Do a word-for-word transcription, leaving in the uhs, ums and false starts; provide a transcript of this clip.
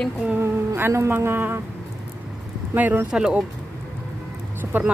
Kung ano mga mayroon sa loob. Supermarket.